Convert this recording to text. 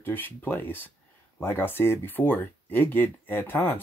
She plays. Like I said before, it get at times.